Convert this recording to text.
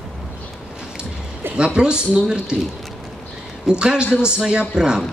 Вопрос номер 3. У каждого своя правда.